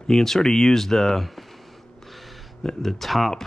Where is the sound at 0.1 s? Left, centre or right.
Centre.